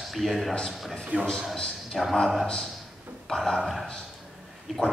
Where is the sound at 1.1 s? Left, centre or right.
Right.